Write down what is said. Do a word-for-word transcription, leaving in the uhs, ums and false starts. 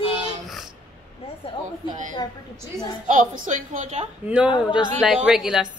Um, four, five. Oh, for sewing closure? No, just like regular.